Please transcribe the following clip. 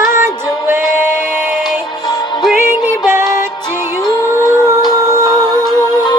Find a way, bring me back to you.